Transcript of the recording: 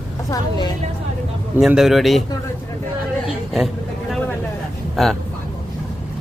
ഇനി എന്താ പരിപാടി? ആ.